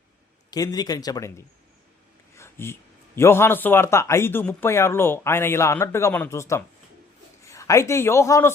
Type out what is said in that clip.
కేంద్రీకరించబడింది. యోహాను సువార్త 5:36లో ఆయన ఇలా అన్నట్టుగా మనం చూస్తాం. అయితే యోహాను